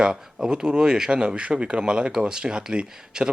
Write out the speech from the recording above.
अभूतपूर्व यशानं विश्वविक्रमाला गवसणी घातली.